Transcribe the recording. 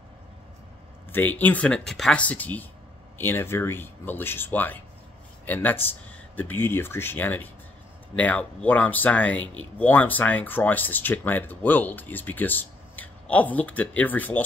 their infinite capacity in a very malicious way. And that's the beauty of Christianity. Now, why I'm saying Christ has checkmated the world is because I've looked at every philosophy.